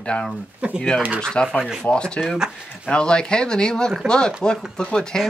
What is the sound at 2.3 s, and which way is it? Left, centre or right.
Speech, centre.